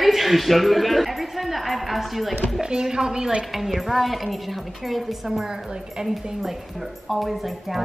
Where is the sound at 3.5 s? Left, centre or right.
Centre.